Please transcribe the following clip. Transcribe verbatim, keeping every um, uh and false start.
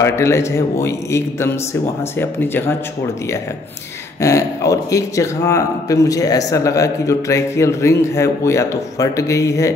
Cartilage है वो एकदम से वहाँ से अपनी जगह छोड़ दिया है। और एक जगह पे मुझे ऐसा लगा कि जो ट्रैकियल रिंग है वो या तो फट गई है।